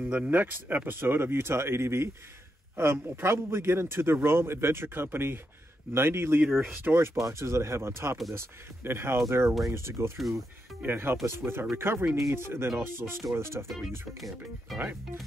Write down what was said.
In the next episode of Utah ADV, we'll probably get into the Roam Adventure Company 90-liter storage boxes that I have on top of this and how they're arranged to go through and help us with our recovery needs and then also store the stuff that we use for camping. All right.